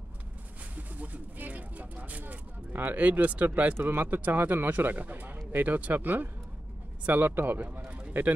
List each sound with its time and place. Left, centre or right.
0.7 s speech: right
3.7 s a man's voice: right